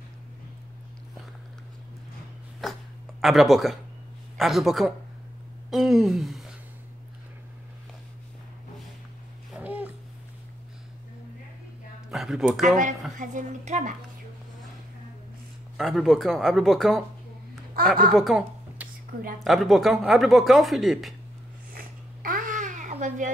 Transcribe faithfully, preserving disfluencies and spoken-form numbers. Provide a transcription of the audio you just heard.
Abre a boca. Abre o bocão. Hum. Abre o bocão. Agora eu vou fazer meu trabalho. Abre o bocão, abre o bocão. Abre o bocão. Segura. Abre o bocão, abre o bocão, Felipe. Ah, vou ver.